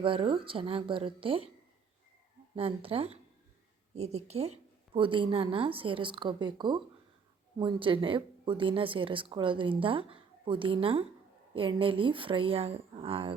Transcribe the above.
Flavour ಚೆನ್ನಾಗಿ ಬರುತ್ತೆ. ನಂತರ ಇದಕ್ಕೆ ಪುದೀನಾನ ಸೇರಿಸ್ಕೋಬೇಕು. ಮುಂಚೆಯೇ ಪುದೀನ ಸೇರಿಸ್ಕೊಳ್ಳೋದ್ರಿಂದ ಪುದೀನ ಎಣ್ಣೆಲಿ ಫ್ರೈ.